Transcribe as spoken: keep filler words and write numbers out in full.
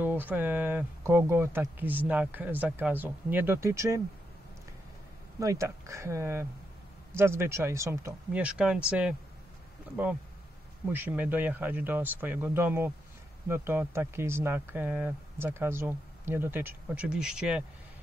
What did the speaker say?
E, kogo taki znak zakazu nie dotyczy? No i tak, e, zazwyczaj są to mieszkańcy, no bo musimy dojechać do swojego domu, no to taki znak e, zakazu nie dotyczy. Oczywiście.